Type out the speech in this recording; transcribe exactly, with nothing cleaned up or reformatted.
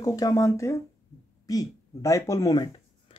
को क्या मानते हैं? P, dipole moment.